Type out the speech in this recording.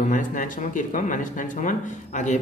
-9 সমান কীরকম? -9 সমান আগে।